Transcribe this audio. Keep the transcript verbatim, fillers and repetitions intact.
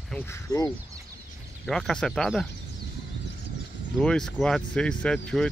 É um show. E uma cacetada. dois, quatro, seis, sete, oito.